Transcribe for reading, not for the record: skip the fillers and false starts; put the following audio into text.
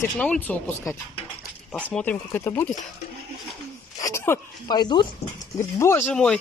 Всех на улицу выпускать. Посмотрим, как это будет. Кто пойдут? Говорит, боже мой!